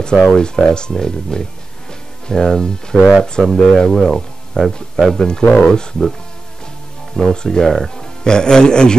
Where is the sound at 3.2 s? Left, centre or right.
Centre.